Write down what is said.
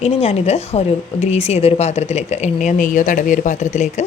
ഇനി ഞാനിത് ഒരു ഗ്രീസ് ചെയ്തൊരു പാത്രത്തിലേക്ക്, എണ്ണയോ നെയ്യോ തടവിയ ഒരു പാത്രത്തിലേക്ക്